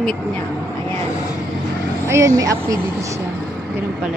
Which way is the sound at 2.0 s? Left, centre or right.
Right.